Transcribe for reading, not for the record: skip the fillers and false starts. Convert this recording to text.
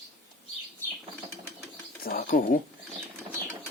Так, ого.